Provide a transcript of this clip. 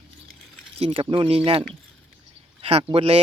กินกับนู่นนี่นั่น หักเบิดแล้